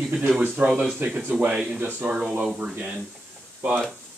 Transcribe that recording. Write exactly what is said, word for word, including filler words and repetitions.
You could do is throw those tickets away and just start all over again. But